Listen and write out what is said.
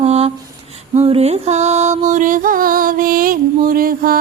Muruga Muruga Vel Muruga.